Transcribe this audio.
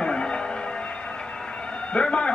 They're my